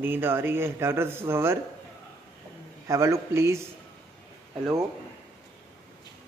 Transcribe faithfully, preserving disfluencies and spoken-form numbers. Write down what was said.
नींद आ रही है। Doctor Tasawar, have a look please. Hello.